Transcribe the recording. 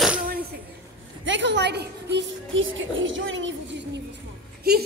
Don't know anything. They collided. He's joining Evil Juice and Evil Small. He's